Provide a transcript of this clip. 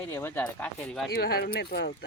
વધારે કાચેરી વાટી. એવા હારું ને તો આવતા.